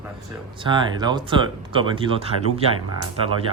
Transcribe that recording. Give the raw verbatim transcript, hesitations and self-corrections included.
Run cell ใช่แล้วเกิดเกิดบางทีเราถ่ายรูปใหญ่มา แต่เราอยาก